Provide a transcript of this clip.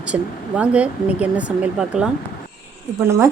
Kitchen. வாங்க, இன்றைக்கி என்ன சமையல் பார்க்கலாம். இப்போ நம்ம